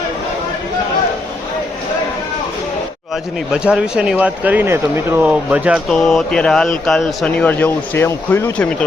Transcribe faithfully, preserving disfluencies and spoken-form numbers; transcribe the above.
આજની બજાર વિશેની વાત કરીને તો મિત્રો, બજાર તો અત્યારે હાલ કાલ શનિવાર જેવું સેમ ખુલ્લું છે મિત્રો.